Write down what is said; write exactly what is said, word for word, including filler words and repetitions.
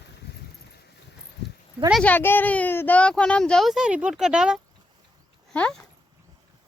ગણેશ, આગળ દવાખાનામાં જવું છે રિપોર્ટ કઢાવવા? હા.